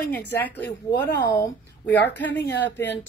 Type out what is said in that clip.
Exactly what all we are coming up into.